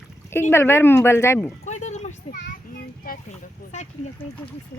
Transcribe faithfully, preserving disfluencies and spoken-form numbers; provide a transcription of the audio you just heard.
ইকবাল ভাইয়ের মোবাইল যাইবো। কই দূর মারছে? চার।